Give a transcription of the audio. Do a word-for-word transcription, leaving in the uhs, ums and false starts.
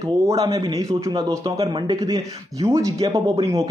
थोड़ा मैं भी नहीं सोचूंगा दोस्तों। अगर मंडे के दिन huge gap up opening हो।